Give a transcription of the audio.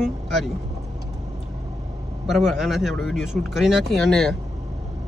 આ રહ્યું, બરાબર. આનાથી આપણે વિડીયો શૂટ કરી નાખી અને.